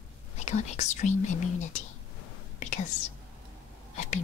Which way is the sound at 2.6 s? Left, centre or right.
Left.